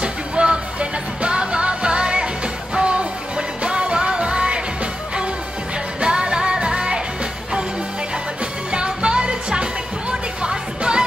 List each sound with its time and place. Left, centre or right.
0.0 s music: right
5.9 s music: right
8.7 s music: right